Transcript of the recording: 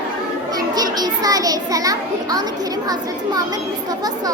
İncil İsa Aleyhisselam, Kur'an-ı Kerim Hazreti Muhammed Mustafa.